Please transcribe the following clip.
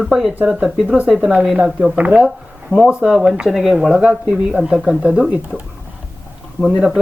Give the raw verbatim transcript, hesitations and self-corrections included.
ಸ್ವಲ್ಪ ಎಚ್ಚರ ತಪ್ಪಿದ್ರೂ ಸಹಿತ ನಾವೇನಾಗ್ತೀವಪ್ಪ ಅಂದ್ರೆ ಮೋಸ, ವಂಚನೆಗೆ ಒಳಗಾಗ್ತೀವಿ ಅಂತಕ್ಕಂಥದ್ದು ಇತ್ತು. ಮುಂದಿನ.